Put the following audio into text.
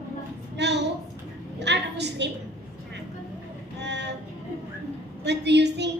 Now, you are a Muslim. What do you think?